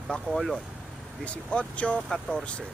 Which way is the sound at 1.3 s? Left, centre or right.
Left.